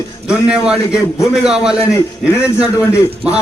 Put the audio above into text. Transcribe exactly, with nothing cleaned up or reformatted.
దున్నేవాడికి భూమి కావాలని నినదించినటువంటి మహా.